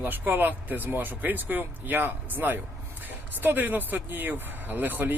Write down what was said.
Школа, ти зможеш українською, я знаю. 190 днів лихоліття.